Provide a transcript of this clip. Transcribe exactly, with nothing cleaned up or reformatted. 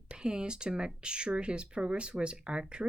pains to make sure his progress was accurate.